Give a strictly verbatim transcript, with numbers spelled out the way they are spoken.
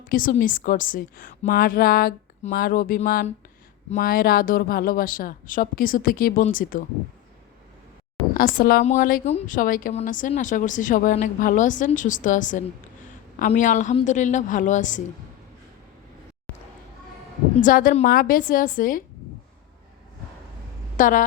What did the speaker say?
কিছু মিস করছে। মার রাগ, মার অভিমান, মায়ের আদর, ভালোবাসা সব কিছু থেকেই বঞ্চিত। আসসালামু আলাইকুম, সবাই কেমন আছেন? আশা করছি সবাই অনেক ভালো আছেন, সুস্থ আছেন। আমি আলহামদুলিল্লাহ ভালো আছি। যাদের মা বেঁচে আছে তারা।